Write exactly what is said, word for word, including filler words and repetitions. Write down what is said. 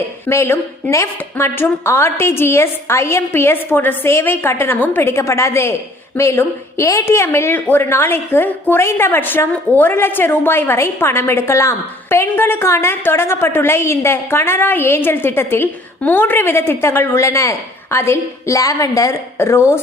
மேலும் நெஃப்ட் மற்றும் RTGS, IMPS போன்ற சேவை கட்டணமும் பிடிக்கப்படாது. மேலும் ஏடிஎம்மில் ஒரு நாளைக்கு குறைந்தபட்சம் ஒரு லட்சம் ரூபாய் வரை பணம் எடுக்கலாம். பெண்களுக்கான தொடங்கப்பட்டுள்ள இந்த கனரா ஏஞ்சல் திட்டத்தில் மூன்று வித திட்டங்கள் உள்ளன. அதில் லாவெண்டர், ரோஸ்.